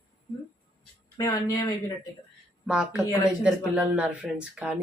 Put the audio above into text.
మేము అన్యాయం అయిపోయినట్టే కదా. మా అక్క కూడా ఇద్దరు పిల్లలు ఉన్నారు ఫ్రెండ్స్, కానీ.